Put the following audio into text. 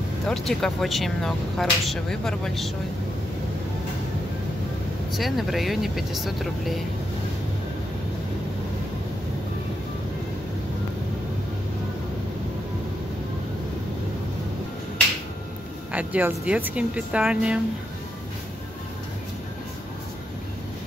Тортиков очень много, хороший выбор большой. Цены в районе 500 рублей. Отдел с детским питанием.